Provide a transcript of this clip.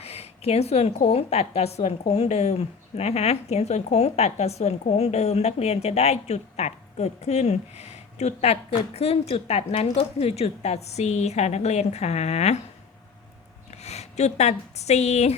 เขียนส่วนโค้งตัดกับส่วนโค้งเดิมนะคะเขียนส่วนโค้งตัดกับส่วนโค้งเดิม นักเรียนจะได้จุดตัดเกิดขึ้น จุดตัดเกิดขึ้น จุดตัดนั้นก็คือจุดตัด C ค่ะนักเรียนขา จุดตัด C